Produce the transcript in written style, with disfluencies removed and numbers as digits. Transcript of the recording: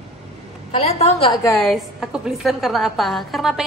Kalian tahu nggak guys, aku beli slime karena apa? Karena pengen.